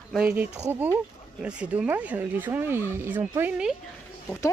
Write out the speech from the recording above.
Bah, il est trop beau. C'est dommage, les gens, ils ont pas aimé. Pourtant,